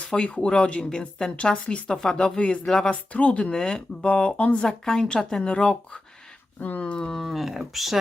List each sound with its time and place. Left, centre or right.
0.0 s speech: left
2.9 s speech: left
3.4 s speech: centre
6.6 s speech: left
7.1 s speech: centre